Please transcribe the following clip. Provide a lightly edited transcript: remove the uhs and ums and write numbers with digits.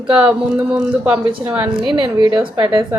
ఇంకా ముందు ముందు పంపించినవన్నీ నేను వీడియోస్ పెట్టేశాను.